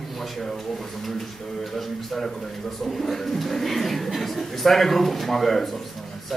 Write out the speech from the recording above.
Вообще образом люди, что я даже не представляю, куда они засовывают. И сами группы помогают, собственно.